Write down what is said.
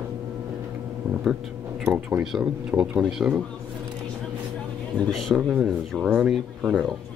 Perfect. 1227, 1227. Number 7 is Ronnie Purnell.